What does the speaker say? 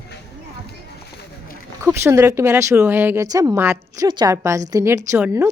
খুব সুন্দর একটি মেলা শুরু হয়ে গেছে মাত্র 4-5 দিনের জন্য।